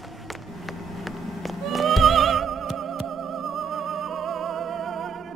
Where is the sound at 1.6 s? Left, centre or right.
Right.